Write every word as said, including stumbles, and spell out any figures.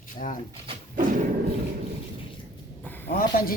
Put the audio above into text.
Ayan. O, pansin.